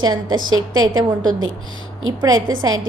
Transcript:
అంత శక్తి అయితే ఉంటుంది. ఇప్పుడైతే సైంటిస్ట్.